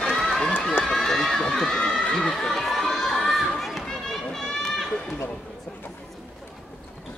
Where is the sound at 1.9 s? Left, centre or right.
Centre.